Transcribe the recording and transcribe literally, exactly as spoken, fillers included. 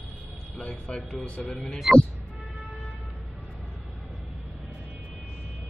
Like five to seven minutes.